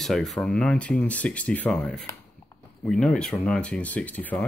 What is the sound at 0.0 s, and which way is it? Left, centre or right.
Speech, centre.